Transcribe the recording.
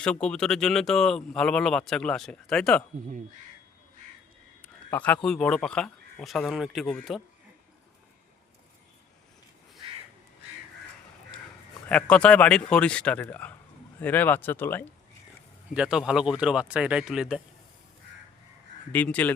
সব কবুতরের জন্য তো ভালো ভালো বাচ্চাগুলো আসে, তাই তো? হুম। পাখা খুবই বড় পাখা, অসাধারণ একটি কবুতর। এক কথায় বাড়ির ফোর স্টার এরা, এরাই বাচ্চা তোলায়। যত ভালো কবুতরের বাচ্চা এরাই তুলে দেয়, ডিম চেলে।